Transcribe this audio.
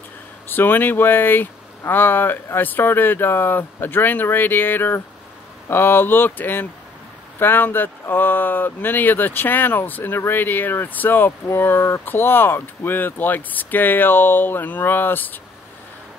So anyway, I started, I drained the radiator, looked and found that many of the channels in the radiator itself were clogged with like scale and rust.